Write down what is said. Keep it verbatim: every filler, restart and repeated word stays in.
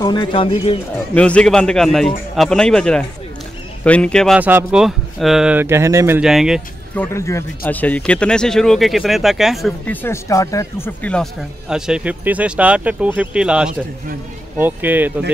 सोने चांदी के। म्यूजिक बंद करना जी, अपना ही बज रहा है। तो इनके पास आपको गहने मिल जाएंगे, टोटल ज्वेलरी। अच्छा जी, कितने से शुरू होके कितने तक है? फिफ्टी से स्टार्ट है, to fifty last है। अच्छा जी, फिफ्टी से start, to fifty last. Okay. तो।